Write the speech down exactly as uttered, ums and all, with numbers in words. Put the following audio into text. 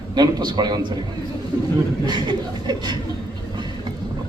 ನೆನಪಿಸ್ಕೊಳ್ಳಿ ಒಂದ್ಸರಿ.